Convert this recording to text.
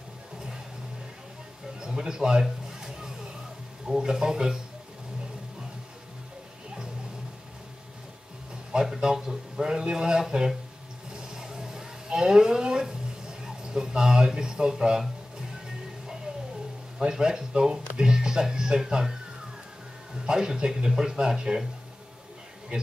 Hits him with a slide. Oh, the focus. Viper down to very little health here. Oh! Still, nah, it missed Ultra. Nice reactions though, did exactly the same time. Taisho taking the first match here.